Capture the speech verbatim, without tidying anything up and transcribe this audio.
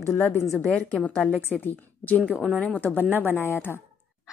अब्दुल्ला बिन ज़ुबैर के मुताल्लिक़ से थी, जिनको उन्होंने मुतबन्ना बनाया था।